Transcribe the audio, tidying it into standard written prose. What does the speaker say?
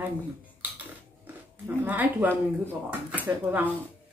Nah, 2 minggu pokoknya. Saya kurang.